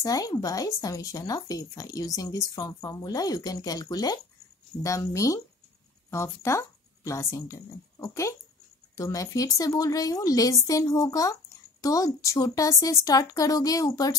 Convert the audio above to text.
By summation of Fi. Using this from formula you can calculate the mean of the class interval. Okay, तो मैं फिर से बोल रही हूँ, लेस देन होगा तो छोटा से स्टार्ट करोगे, ऊपर।